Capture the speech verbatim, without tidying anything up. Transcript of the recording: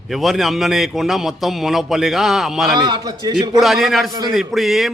ఎవరిని అమ్మనేయకుండా మొత్తం మోనోపల్లిగా అమ్మాలని. ఆ, అట్లా చేసిన ఇప్పుడు అదే నడుస్తుంది. ఇప్పుడు ఏం.